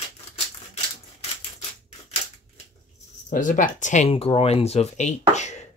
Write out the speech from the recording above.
There's about 10 grinds of each.